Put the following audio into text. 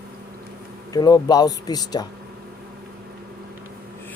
এটা হলো ব্লাউজ পিসটা।